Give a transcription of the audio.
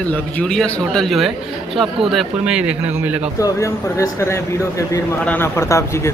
Luxurious hotel जो है तो आपको उदयपुर में ही देखने को मिलेगा। तो अभी हम प्रवेश कर रहे हैं वीरों के वीर महाराणा प्रताप जी के।